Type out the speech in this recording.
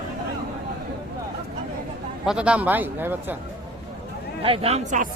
কত দাম ভাই গাই বাচ্চা? ভাই দাম।